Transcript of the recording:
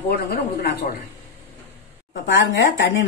போடணுங்கிற உங்களுக்கு நான் சொல்கிறேன். இப்போ பாருங்கள், தண்ணி.